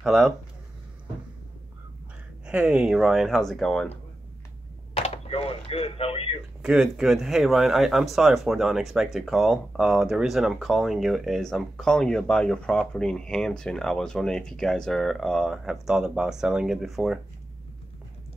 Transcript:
Hello? Hey Ryan, how's it going? It's going good. How are you? Good, good. Hey Ryan, I'm sorry for the unexpected call. The reason I'm calling you is I'm calling you about your property in Hampton. I was wondering if you guys are have thought about selling it before.